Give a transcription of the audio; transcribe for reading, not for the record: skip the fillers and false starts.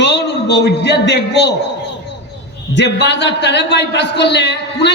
Drone উঠবো, উঠিয়ে দেখবো যে বাজারটারে বাইপাস করলে কোন।